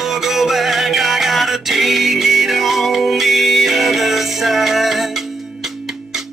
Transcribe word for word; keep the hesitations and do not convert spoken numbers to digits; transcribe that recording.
Go back, I gotta take it on the other side.